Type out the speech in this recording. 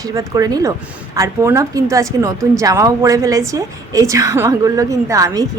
আশীর্বাদ করে নিল। আর প্রণব কিন্তু আজকে নতুন জামাও পরে ফেলেছে। এই জামাগুলো কিন্তু আমি।